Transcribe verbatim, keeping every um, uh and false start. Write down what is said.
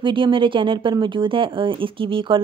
Video मेरे channel पर मौजूद है, इसकी we.